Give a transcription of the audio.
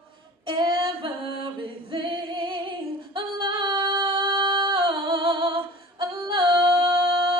Everything. Allah, Allah.